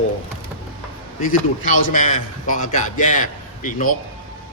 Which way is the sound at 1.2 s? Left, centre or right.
Left.